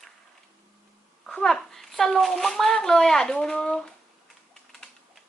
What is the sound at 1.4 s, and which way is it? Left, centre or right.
A woman's voice, centre.